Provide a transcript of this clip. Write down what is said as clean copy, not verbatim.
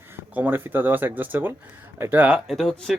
কোমরে ফিতা দেওয়া আছে, অ্যাডজাস্টেবল। এটা হচ্ছে।